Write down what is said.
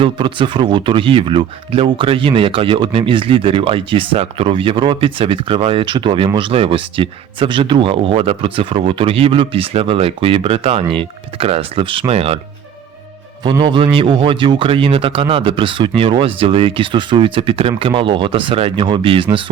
Про цифрову торгівлю. Для України, яка є одним із лідерів IT-сектору в Європі, це відкриває чудові можливості. Це вже друга угода про цифрову торгівлю після Великої Британії, підкреслив Шмигаль. В оновленій угоді України та Канади присутні розділи, які стосуються підтримки малого та середнього бізнесу.